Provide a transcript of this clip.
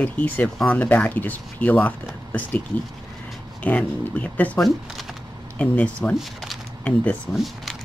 Adhesive on the back. You just peel off the sticky. And we have this one, and this one, and this one.